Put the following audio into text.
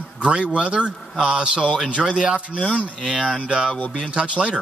Great weather, so enjoy the afternoon, and we'll be in touch later.